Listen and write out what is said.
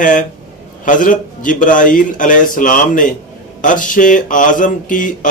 है, हज़रत जिब्राईल अलैहिस्सलाम ने अर्श आज़म की।